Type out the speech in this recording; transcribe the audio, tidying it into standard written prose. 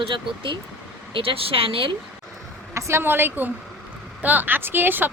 প্রজাপতি, এটা শ্যানেল। আসসালামু আলাইকুম। তো আজকে সব